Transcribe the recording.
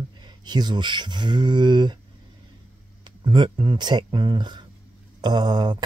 Hier so schwül, Mücken, Zecken,